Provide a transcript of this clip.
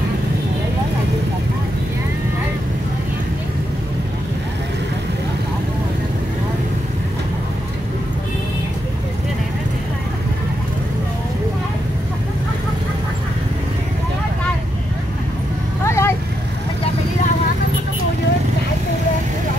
Ơi, bây giờ mày đi đâu hả? Nó mua dưa chạy đi lên.